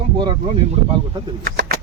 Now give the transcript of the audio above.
పోరాటంలో నేను కూడా పాల్గొంటాను తెలియజేస్తాను.